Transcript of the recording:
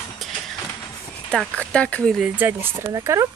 Так выглядит задняя сторона коробки.